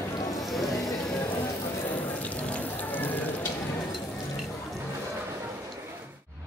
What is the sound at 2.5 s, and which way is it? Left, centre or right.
Rain on surface, left.